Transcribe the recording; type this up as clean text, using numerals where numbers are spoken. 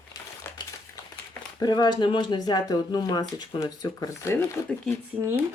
Переважно можна взяти одну масочку на всю корзину по такій ціні.